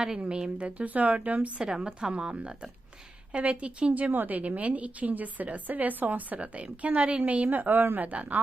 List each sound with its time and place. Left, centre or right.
0.2 s a woman's voice: centre
1.6 s a woman's voice: centre
4.1 s a woman's voice: right
7.5 s a woman's voice: right